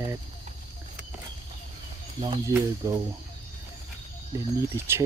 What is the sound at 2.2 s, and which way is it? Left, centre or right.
Speech, centre.